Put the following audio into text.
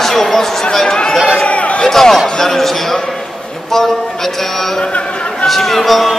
25번 수수가에 좀 기다려주세요. 매트 앞에서 기다려주세요. 6번 매트, 21번.